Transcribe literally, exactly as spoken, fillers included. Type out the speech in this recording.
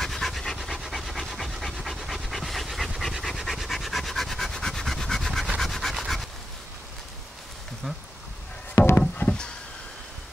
Mhm.